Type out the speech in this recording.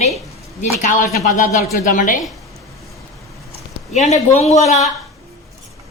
దీనికి కావాల్సిన పదార్థాలు చూద్దామండి. ఇవండి గోంగూర.